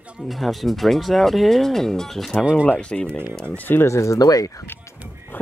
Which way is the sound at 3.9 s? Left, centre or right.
Left.